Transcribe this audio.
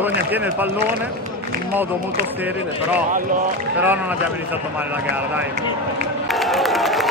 Bologna tiene il pallone in modo molto sterile, però non abbiamo iniziato male la gara, dai.